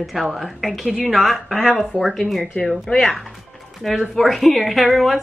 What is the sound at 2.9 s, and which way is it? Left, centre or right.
Speech, left.